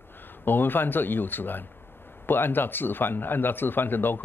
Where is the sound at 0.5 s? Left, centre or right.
Left.